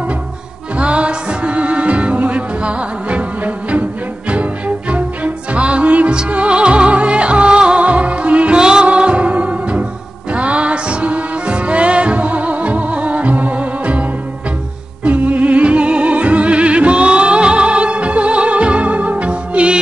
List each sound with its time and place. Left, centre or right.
0.7 s music: right
15.0 s music: right